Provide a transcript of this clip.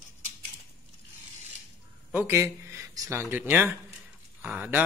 Oke, selanjutnya ada